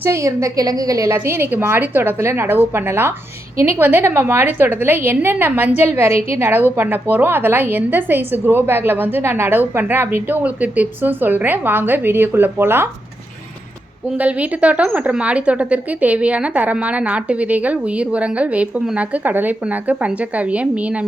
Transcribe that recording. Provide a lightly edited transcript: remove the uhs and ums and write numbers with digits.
இருந்த கிழங்குகள் எல்லாத்தையும் இன்றைக்கி மாடி தோட்டத்தில் நடவு பண்ணலாம். இன்றைக்கி வந்து நம்ம மாடி தோட்டத்தில் என்னென்ன மஞ்சள் வெரைட்டி நடவு பண்ண போகிறோம், அதெல்லாம் எந்த சைஸு க்ரோ பேக்கில் வந்து நான் நடவு பண்ணுறேன் அப்படின்ட்டு உங்களுக்கு டிப்ஸும் சொல்கிறேன். வாங்க வீடியோக்குள்ளே போகலாம். உங்கள் வீட்டு தோட்டம் மற்றும் மாடி தோட்டத்திற்கு தேவையான தரமான நாட்டு விதைகள், உயிர் உரங்கள், வேப்ப புண்ணாக்கு, கடலை புண்ணாக்கு, பஞ்சகவ்யம், மீன்.